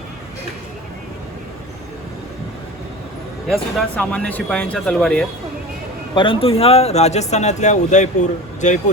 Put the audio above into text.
ह्या सुद्धा सामान्य शिपायांच्या तलवारी आहेत, परंतु ह्या राजस्थानातल्या उदयपूर, जयपूर.